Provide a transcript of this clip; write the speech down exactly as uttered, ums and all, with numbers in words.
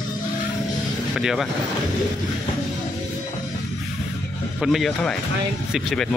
คนเยอะป่ะ คนไม่เยอะเท่าไหร่สิบสิบเอ็ดโมง